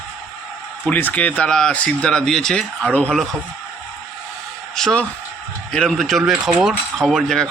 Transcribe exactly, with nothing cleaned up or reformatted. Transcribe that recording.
পুলিশকে তারা সিদ্ধারা দিয়েছে, আরও ভালো খবর। সো এরম তো চলবে খবর, খবর জায়গায়।